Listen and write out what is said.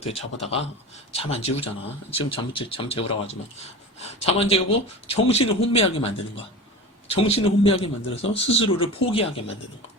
잡아다가 잠 안 재우잖아. 지금 잠 재우라고 하지만 잠 안 재우고 정신을 혼미하게 만드는 거야. 정신을 혼미하게 만들어서 스스로를 포기하게 만드는 거야.